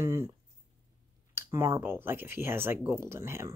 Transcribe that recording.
marble, like if he has like gold in him.